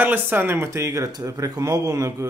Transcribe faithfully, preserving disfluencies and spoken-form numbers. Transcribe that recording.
Wirelessa, nemojte igrat preko mobilnog.